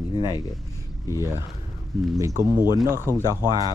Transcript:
Như thế này thì mình có muốn nó không ra hoa.